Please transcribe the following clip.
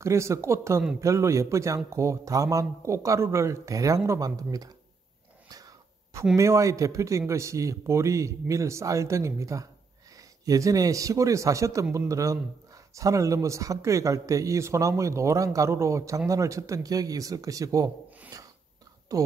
그래서 꽃은 별로 예쁘지 않고 다만 꽃가루를 대량으로 만듭니다. 풍매화의 대표적인 것이 보리, 밀, 쌀 등입니다. 예전에 시골에 사셨던 분들은 산을 넘어서 학교에 갈 때 이 소나무의 노란 가루로 장난을 쳤던 기억이 있을 것이고, 또